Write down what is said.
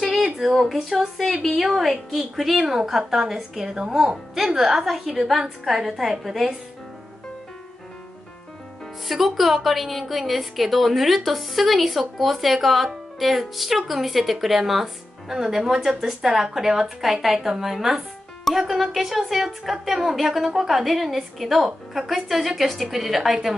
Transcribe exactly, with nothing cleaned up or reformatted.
シリーズを化粧水、美容液、クリームを買ったんですけれども、全部朝昼晩使えるタイプです。すごくわかりにくいんですけど、塗るとすぐに即効性があって白く見せてくれます。なのでもうちょっとしたらこれを使いたいと思います。美白の化粧水を使っても美白の効果は出るんですけど、角質を除去してくれるアイテム。